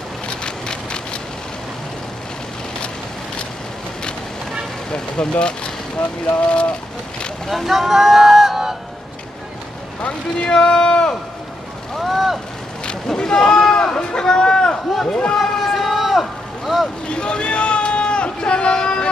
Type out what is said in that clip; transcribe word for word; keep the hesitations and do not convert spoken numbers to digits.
네, 감사합니다. 감사합니다. 감사합니다. 강준이 형! 아! 고민아! 고민아! 기범이 형!